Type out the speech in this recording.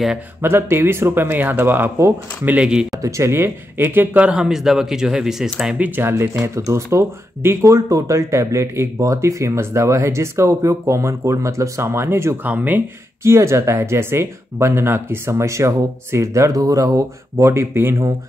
है, मतलब 23 रुपए में यह दवा आपको मिलेगी। तो चलिए एक एक कर हम इस दवा की जो है विशेषताएं भी जान लेते हैं। तो दोस्तों, डीकोल्ड टोटल टैबलेट एक बहुत ही फेमस दवा है जिसका उपयोग कॉमन कोल्ड मतलब सामान्य जुकाम में किया जाता है, जैसे बंद नाक की समस्या हो, सिर दर्द हो रहा हो, बॉडी पेन हो।